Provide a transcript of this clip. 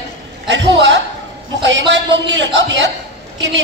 اللي هو مخيمات موج النيل الأبيض.